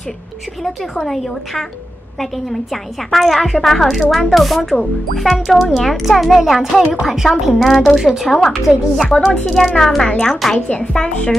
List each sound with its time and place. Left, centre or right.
0.9 s a woman's voice: centre
8.0 s a woman's voice: centre
8.3 s a woman's voice: centre
9.1 s a woman's voice: centre